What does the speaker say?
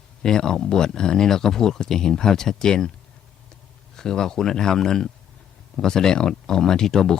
ได้ออกบวชอันนี้เราก็พูดก็จะเห็นภาพชัดเจน คือว่าคุณธรรมนั้น มันก็แสดงออกมาที่ตัวบุค